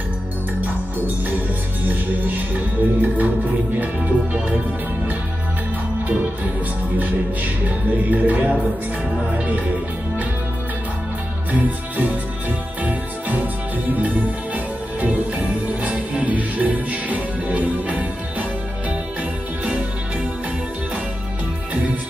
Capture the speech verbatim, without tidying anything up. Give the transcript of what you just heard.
Тургеневские женщины в утреннем тумане, тургеневские женщины рядом с нами. Тургеневские женщины.